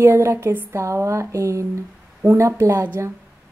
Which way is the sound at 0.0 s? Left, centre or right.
Right.